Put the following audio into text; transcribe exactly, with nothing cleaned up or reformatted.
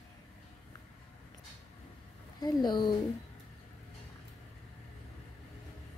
Hello.